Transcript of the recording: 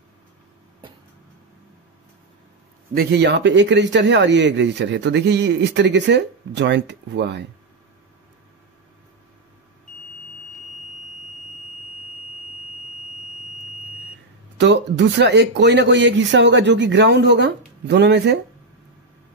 देखिए यहाँ पे एक रजिस्टर है और ये एक रजिस्टर है। तो देखिए ये इस तरीके से जॉइंट हुआ है। तो दूसरा एक कोई ना कोई एक हिस्सा होगा जो कि ग्राउंड होगा दोनों में से।